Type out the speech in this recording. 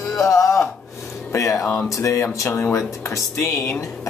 But yeah, today I'm chilling with Christine.